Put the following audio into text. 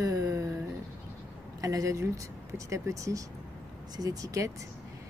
À l'âge adulte, petit à petit, ces étiquettes.